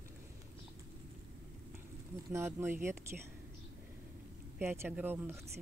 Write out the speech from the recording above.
Вот на одной ветке 5 огромных цветов.